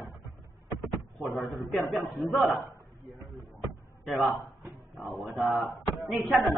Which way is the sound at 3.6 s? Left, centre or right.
Centre.